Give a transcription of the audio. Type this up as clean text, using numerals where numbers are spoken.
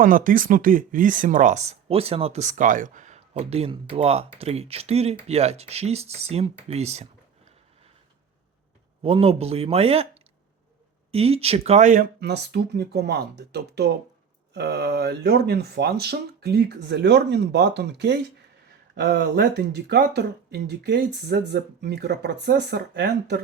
Натиснути 8 раз. Ось я натискаю. 1, 2, 3, 4, 5, 6, 7, 8. Воно блимає і чекає наступні команди. Тобто Learning Function, click the learning button key, LED indicator indicates that the microprocessor enter.